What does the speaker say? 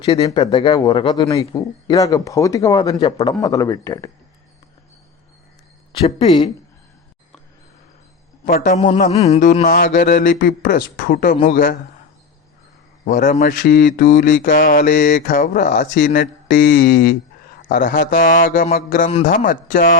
వచ్చేదేం పెద్దగా ఒరగదు నీకు. ఇలాగ భౌతికవాదం చెప్పడం మొదలుపెట్టాడు. చెప్పి పటమునందు నాగరలిపి ప్రస్ఫుటముగా వరమషీతూలికాలేఖ వ్రాసినట్టి అర్హతాగమ గ్రంథమచ్చా.